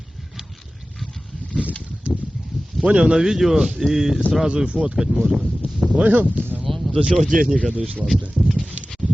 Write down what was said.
Понял, на видео и сразу и фоткать можно. Понял? Нормально. До чего техника дошла, блядь.